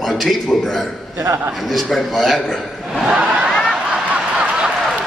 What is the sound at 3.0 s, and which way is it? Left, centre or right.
Crowd, right.